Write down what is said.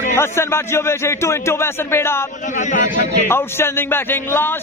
Hassan Bhatt 2 into Hassan paid up. Outstanding batting last.